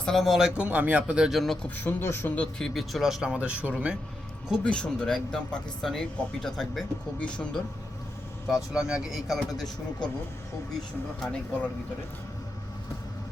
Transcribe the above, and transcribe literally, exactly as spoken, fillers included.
আসসালামু আলাইকুম। আমি আপনাদের জন্য খুব সুন্দর সুন্দর থ্রি পিস চলে আসলো আমাদের শোরুমে। খুবই সুন্দর, একদম পাকিস্তানি কপিটা থাকবে, খুবই সুন্দর। তো আসলে আমি আগে এই কালারটা দিয়ে শুরু করব। খুবই সুন্দর হানিক গলার ভিতরে।